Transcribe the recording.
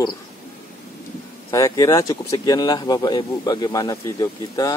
Saya kira cukup sekianlah Bapak Ibu bagaimana video kita.